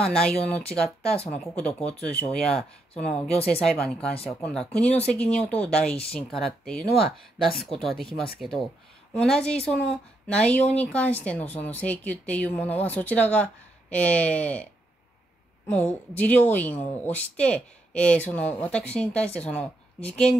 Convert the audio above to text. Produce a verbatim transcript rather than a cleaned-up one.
まあ、内容の違ったその国土交通省やその行政裁判に関しては、今度は国の責任を問う第一審からっていうのは出すことはできますけど、同じその内容に関してのその請求っていうものは、そちらが、えー、もう受領印を押して、えー、その私に対してその事件。